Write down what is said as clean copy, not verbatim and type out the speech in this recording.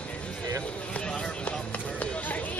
Yeah.